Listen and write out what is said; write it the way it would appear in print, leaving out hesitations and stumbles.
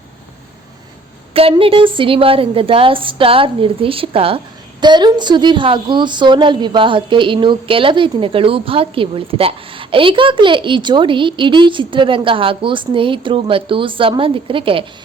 Kannada cinema ರಂಗದ star ನಿರ್ದೇಶಕ ತರುಣ್ ಸುಧೀರ್ ಹಾಗೂ ಸೋನಲ್ ವಿವಾಹಕ್ಕೆ ಇನ್ನು ಕೆಲವೇ ದಿನಗಳು ಬಾಕಿ ಉಳಿದಿದೆ. ಈಗಾಗಲೇ ಈ ಜೋಡಿ ಇಡೀ ಚಿತ್ರರಂಗ ಹಾಗೂ ಸ್ನೇಹಿತರು ಮತ್ತು ಸಂಬಂಧಿಕರಿಗೆ.